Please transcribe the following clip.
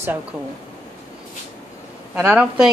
So cool. And I don't think